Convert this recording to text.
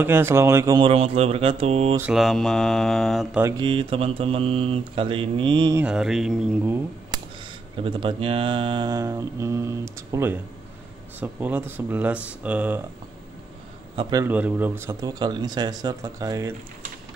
Oke, assalamualaikum warahmatullahi wabarakatuh. Selamat pagi teman-teman. Kali ini hari Minggu, lebih tepatnya 10 ya, 10 atau 11 April 2021. Kali ini saya share terkait